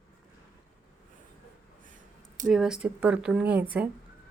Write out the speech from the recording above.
व्यवस्थित परतून घ्यायचं आहे.